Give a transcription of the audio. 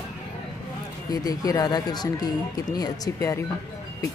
ये देखिए राधा कृष्ण की कितनी अच्छी प्यारी।